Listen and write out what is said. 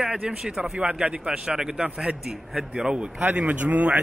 قاعد يمشي ترى في واحد قاعد يقطع الشارع قدام، فهدي هدي روق. هذه مجموعة.